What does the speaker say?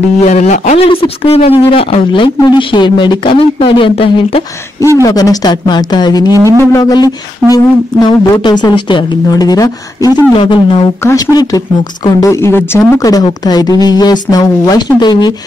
ಯಾರೆಲ್ಲ already subscribe ಆಗಿದ್ದೀರಾ ಅವ್ರು ಲೈಕ್ ಮಾಡಿ, ಶೇರ್ ಮಾಡಿ, ಕಮೆಂಟ್ ಮಾಡಿ ಅಂತ ಹೇಳ್ತಾ ಈ ವ್ಲಾಗ್ ಅನ್ನ ಸ್ಟಾರ್ಟ್ ಮಾಡ್ತಾ ಇದ್ದೀನಿ. ನಿಮ್ಮ ವ್ಲಾಗ್ ಅಲ್ಲಿ ನಾವು ಬೋಟ್ ಹೌಸ್ ಅಲ್ಲಿ ಸ್ಟೇ ಆಗಿದ್ದು ನೋಡಿದೀರಾ. ಇವತ್ತಿನ ವ್ಲಾಗ್ ಅಲ್ಲಿ ನಾವು ಕಾಶ್ಮೀರ ಟ್ರಿಪ್ ಮುಗಿಸ್ಕೊಂಡು ಈಗ ಜಮ್ಮು ಕಡೆ ಹೋಗ್ತಾ ಇದೀವಿ. ಎಸ್, ನಾವು ವೈಷ್ಣೋದೇವಿ.